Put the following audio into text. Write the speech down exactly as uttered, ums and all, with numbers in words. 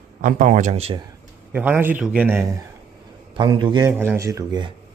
안방 화장실. 화장실 두 개네. 방 두 개, 화장실 두 개.